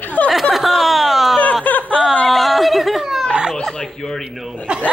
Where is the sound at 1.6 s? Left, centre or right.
Left.